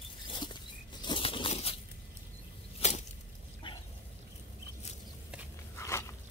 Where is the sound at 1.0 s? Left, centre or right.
Centre.